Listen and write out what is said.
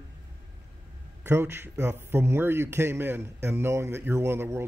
Coach, from where you came in and knowing that you're one of the world's